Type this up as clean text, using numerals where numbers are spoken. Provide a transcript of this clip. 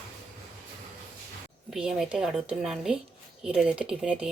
బియ్యం అయితే కడుగుతున్నా అండి. ఈరోజు అయితే టిఫిన్ అయితే.